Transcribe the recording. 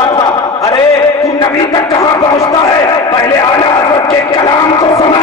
था। अरे तू नबी तक कहाँ पहुंचता है? पहले आला हजरत के कलाम को समझ।